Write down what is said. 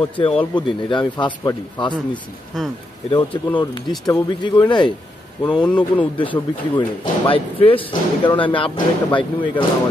হচ্ছে অল্প দিন, এটা আমি first party first নিছি। এটা হচ্ছে কোনো ডিস্টার্বও বিক্রি করি নাই, কোনো অন্য কোনো উদ্দেশ্য বিক্রি করি নাই। বাইক ফ্রেশ, এই কারণে আমি আপডেট একটা বাইক নিব, এই কারণে আমার।